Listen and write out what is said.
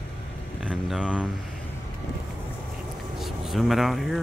And so zoom it out here.